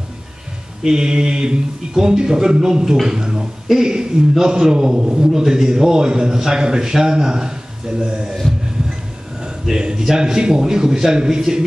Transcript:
E i conti proprio non tornano e il nostro, uno degli eroi della saga bresciana di Gianni Simoni, il commissario